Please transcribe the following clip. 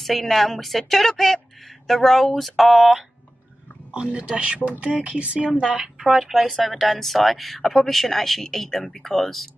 Seen that and we said, toodle pip. The rolls are on the dashboard there. Can you see them there? Pride place over Dansai. I probably shouldn't actually eat them because